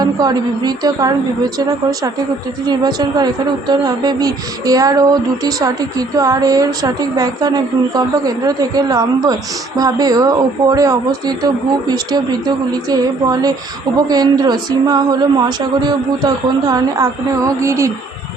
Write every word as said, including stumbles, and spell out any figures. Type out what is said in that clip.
করে। বিবৃত কারণ বিবেচনা করে সঠিক উত্তরটি নির্বাচন করে। এখানে উত্তর হবে বি, এ আর ও দুটি সঠিক, কিন্তু আর এর সঠিক ব্যাখ্যা নয়। ভূমিকম্প কেন্দ্র থেকে লম্বভাবে উপরে অবস্থিত ভূপৃষ্ঠীয় বিন্দুগুলিকে বলে উপকেন্দ্র। সীমা হলো মহাসাগরীয় ভূত্বক। কোন ধরনের আগ্নেয়গিরি?